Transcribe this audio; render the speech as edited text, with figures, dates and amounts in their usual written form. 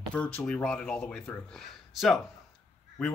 Virtually rotted all the way through. So we